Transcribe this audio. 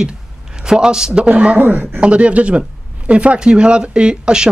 For us, the Ummah, on the Day of Judgment. In fact, he will have a